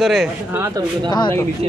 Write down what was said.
रे। हाँ तो कहाँ है तो?